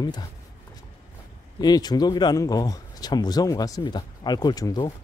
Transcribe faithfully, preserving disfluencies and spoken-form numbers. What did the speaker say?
겁니다. 이 중독이라는 거 참 무서운 것 같습니다. 알코올 중독.